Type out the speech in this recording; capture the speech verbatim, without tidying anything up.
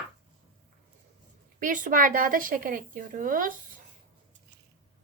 Bir su bardağı da şeker ekliyoruz.